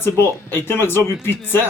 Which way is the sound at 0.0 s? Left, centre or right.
Left.